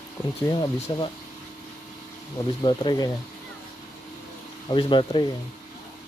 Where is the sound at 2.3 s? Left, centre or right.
Centre.